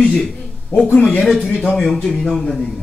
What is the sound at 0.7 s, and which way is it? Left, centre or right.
Speech, left.